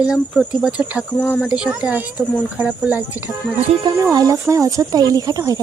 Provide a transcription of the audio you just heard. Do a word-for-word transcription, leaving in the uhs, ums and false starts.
এলাম। প্রতি বছর ঠাকুমা আমাদের সাথে আসতো, মন খারাপও লাগছে ঠাকুমা। আমাদের গ্রামেও I love my Ayodhya এই লেখাটা হয়ে গেছে।